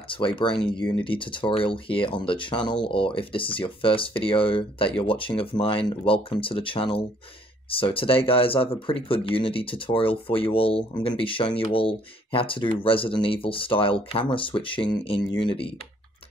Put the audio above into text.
To a brand new Unity tutorial here on the channel, or if this is your first video that you're watching of mine, welcome to the channel. So today guys, I have a pretty good Unity tutorial for you all. I'm going to be showing you all how to do Resident Evil style camera switching in Unity.